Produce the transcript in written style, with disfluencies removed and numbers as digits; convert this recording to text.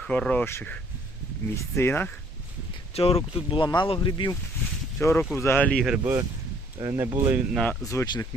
Хороших місцинах. Цього року тут було мало грибів. Цього року взагалі гриби не були на звичних.